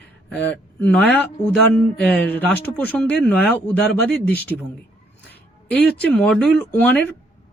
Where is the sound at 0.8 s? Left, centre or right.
Centre.